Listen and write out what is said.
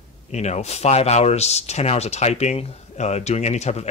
5 hours, 10 hours of typing, doing any type of